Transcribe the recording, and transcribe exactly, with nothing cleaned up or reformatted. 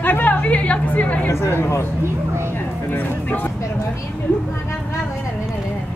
I got over here. Y'all can see it right here. Ese es mejor. Pero va bien agarrado, era, era, era.